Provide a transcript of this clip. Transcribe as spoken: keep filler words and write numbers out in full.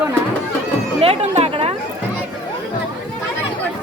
Plate ఉందా అక్కడ?